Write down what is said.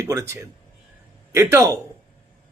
করেছেন, এটাও।